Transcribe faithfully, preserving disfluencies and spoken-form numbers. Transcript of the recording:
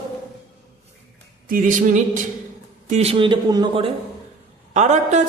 তিরিশ মিনিট, তিরিশ মিনিটে পূর্ণ করে। আর একটা।